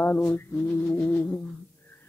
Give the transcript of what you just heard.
Nushini.